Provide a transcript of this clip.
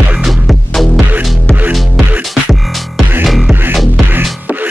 (no speech)